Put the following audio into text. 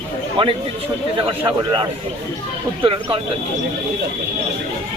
অনেকদিন শুনতেছি আমার সাগরের লাশ উত্তোলন করার জন্য।